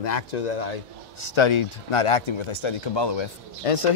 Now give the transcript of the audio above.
An actor that I studied, not acting with, I studied Kabbalah with. And so